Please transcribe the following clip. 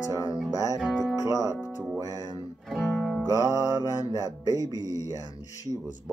Turn back the clock to when God and that baby and she was born.